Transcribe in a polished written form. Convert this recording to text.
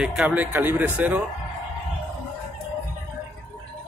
Cable calibre 0.